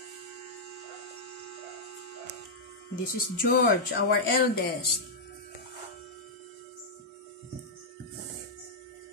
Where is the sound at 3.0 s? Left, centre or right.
Left.